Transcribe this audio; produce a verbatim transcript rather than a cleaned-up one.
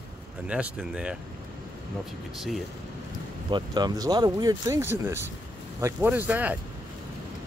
A nest in there. I don't know if you could see it. But um, there's a lot of weird things in this. Like, what is that?